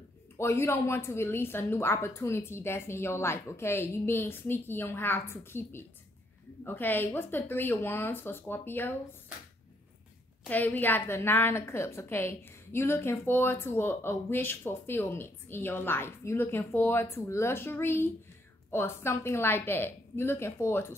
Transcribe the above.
Or you don't want to release a new opportunity that's in your life, okay? You being sneaky on how to keep it, okay? What's the Three of Wands for Scorpios? Okay, we got the Nine of Cups, okay? You looking forward to a wish fulfillment in your life. You looking forward to luxury or something like that. You looking forward to